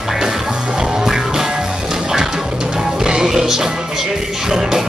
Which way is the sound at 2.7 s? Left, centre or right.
Right.